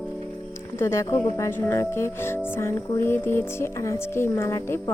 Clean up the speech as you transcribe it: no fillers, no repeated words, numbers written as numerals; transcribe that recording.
তো দেখো গোপাল সোনাকে স্নান করিয়ে দিয়েছি, আর আজকে এই মালাটাই।